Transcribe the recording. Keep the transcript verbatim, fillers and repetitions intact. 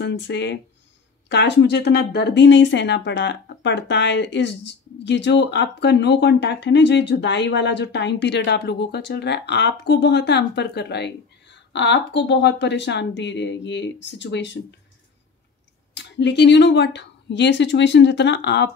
से, काश मुझे इतना दर्द ही नहीं सहना पड़ा पड़ता है। इस ये जो आपका नो कांटेक्ट है ना, जो ये जुदाई वाला जो टाइम पीरियड आप लोगों का चल रहा है, आपको बहुत हैम्पर कर रहा है, आपको बहुत परेशान दे रही है ये सिचुएशन। लेकिन you know what, ये सिचुएशन जितना आप।